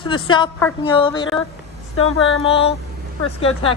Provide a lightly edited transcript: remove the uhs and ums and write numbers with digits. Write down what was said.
To the south parking elevator, Stonebriar Mall, Frisco, Texas.